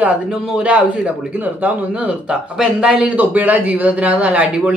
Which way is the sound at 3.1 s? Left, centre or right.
Right.